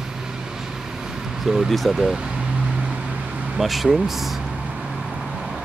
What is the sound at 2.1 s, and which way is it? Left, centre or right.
Vehicle, centre.